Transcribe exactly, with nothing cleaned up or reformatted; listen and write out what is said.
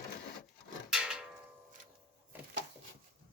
(no speech)